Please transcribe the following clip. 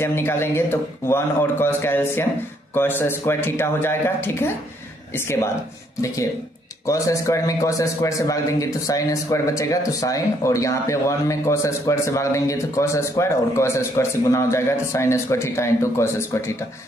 निकालेंगे तो 1 और कॉस का LCM cos square theta हो जाएगा, ठीक है। इसके बाद देखिए कॉस स्क्वायर में कॉस स्क्वायर से भाग देंगे तो साइन स्क्वायर बचेगा, तो साइन, और यहाँ पे 1 में कॉस स्क्वायर से भाग देंगे तो कॉस स्क्वायर, और कॉस स्क्वायर से गुना हो जाएगा तो sine square theta into cos square theta.